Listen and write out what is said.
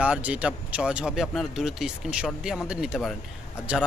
আর যেটা চয়েস হবে আপনারা দ্রুত স্ক্রিনশট দিয়ে আমাদের নিতে পারেন। আর যারা